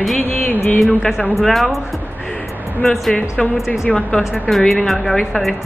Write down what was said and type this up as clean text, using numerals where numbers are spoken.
Gigi, Gigi nunca se ha mudado. No sé, son muchísimas cosas que me vienen a la cabeza de